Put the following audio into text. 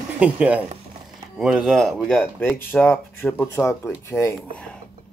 Yeah. What is up? We got Bake Shop triple chocolate cake.